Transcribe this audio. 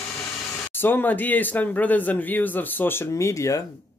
So my dear Islamic brothers and viewers of social media,